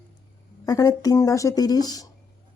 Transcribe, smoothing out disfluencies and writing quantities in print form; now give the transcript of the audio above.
এখানে 3 10-এ 30।